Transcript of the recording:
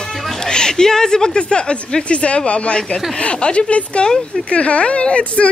Ja, sie macht das wirklich selber. Oh my God. Audrey, please come. Hi, it's so.